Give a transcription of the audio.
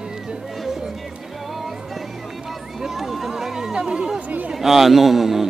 Вверху за муравейником. А, ну.